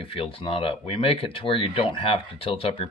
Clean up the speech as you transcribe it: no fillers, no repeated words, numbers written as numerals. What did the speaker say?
Field's not up. We make it to where you don't have to tilt up your